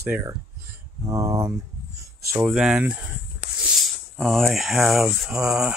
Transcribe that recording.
There. So then I have